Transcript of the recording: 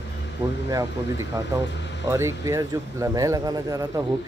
वो भी मैं आपको अभी दिखाता हूँ। और एक पेयर जो मैं लगाना चाह रहा था वो।